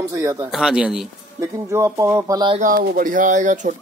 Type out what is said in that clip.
सही आता है। हाँ जी, हाँ जी। लेकिन जो आपका फल आएगा वो बढ़िया आएगा, छोटा।